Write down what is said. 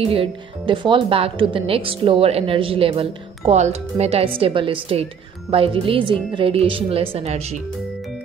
Period, they fall back to the next lower energy level called metastable state by releasing radiationless energy.